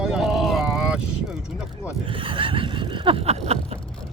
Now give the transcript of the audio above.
와, 씨발 이거 존나 큰 거 같아.